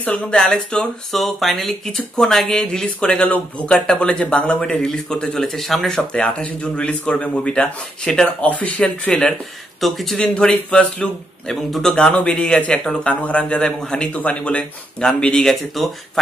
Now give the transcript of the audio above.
Welcome to Alex Store. So finally কিছুক্ষণ আগে release করে গেল ভোকাট্টা বলে যে বাংলা মুভিটা রিলিজ করতে চলেছে সামনের সপ্তাহে 28শে জুন রিলিজ করবে মুভিটা, সেটার অফিসিয়াল ট্রেলার। তো কিছুদিন ধরেই ফার্স্ট লুক এবং দুটো গানও বেরিয়ে গেছে, একটা হলো কানু হারামজাদা এবং হানি তুফানি বলে গান বেরিয়ে গেছে। তো।